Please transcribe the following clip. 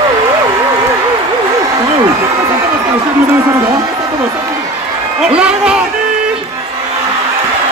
Lago.